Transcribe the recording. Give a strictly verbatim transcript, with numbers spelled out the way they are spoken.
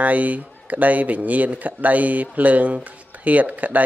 យក្តី វិញ្ញាណក្តី ភ្លើងធាតុក្តី។